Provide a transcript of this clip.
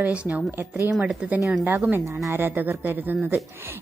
പ്രവേശനവും എത്രയും അടുത്ത് തന്നെ ഉണ്ടാകുമെന്നാണ് ആരാധകർ കരുതുന്നത്.